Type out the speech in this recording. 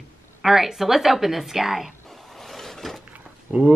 All right, so let's open this guy. Ooh.